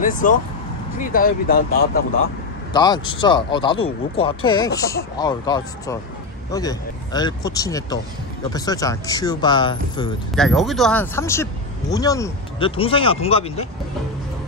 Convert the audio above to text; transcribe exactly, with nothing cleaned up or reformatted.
했어? 프리 다이업이 나, 나왔다고 나? 난 진짜 어, 나도 올 것 같아. 아, 나 진짜 여기 엘 코치네또 옆에 써있잖아, Cuba food. 야, 여기도 한 삼십오 년 내 동생이랑 동갑인데?